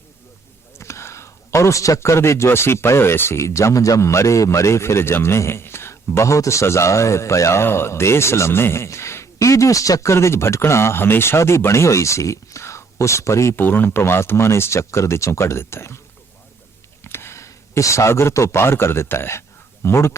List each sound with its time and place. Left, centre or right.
0.8 s speech: left
13.6 s speech: left
17.0 s speech: left